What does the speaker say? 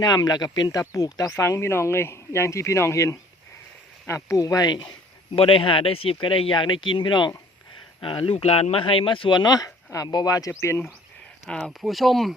น้ำแล้วก็เป็นตาปลูกตาฟังพี่น้องเลยอย่างที่พี่น้องเห็น ปลูกไว้ บ่ได้หาได้สิบก็ได้อยากได้กินพี่น้อง ลูกหลานมาให้มาสวนเนาะบ่ว่าจะเป็น ผู้ชม